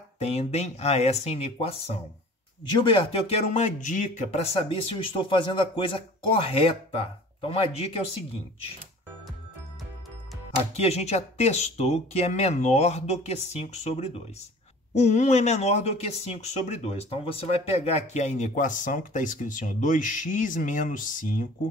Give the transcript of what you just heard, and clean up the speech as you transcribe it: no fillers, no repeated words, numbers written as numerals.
Atendem a essa inequação. Gilberto, eu quero uma dica para saber se eu estou fazendo a coisa correta. Então, uma dica é o seguinte. Aqui a gente atestou que é menor do que 5 sobre 2. O 1 é menor do que 5 sobre 2. Então, você vai pegar aqui a inequação que está escrito assim, ó, 2x menos 5.